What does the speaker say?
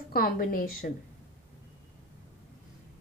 Combination.